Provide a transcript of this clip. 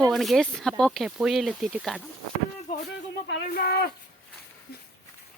പോവാണ് ഗേസ്. അപ്പോൾ ഓക്കെ, പുഴയിലെത്തിയിട്ട് കാണാം.